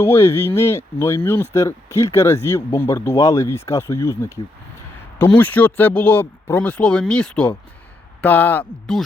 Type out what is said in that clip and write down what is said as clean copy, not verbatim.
Світової війни Ноймюнстер кілька разів бомбардували війська союзників, тому що це було промислове місто та дуже.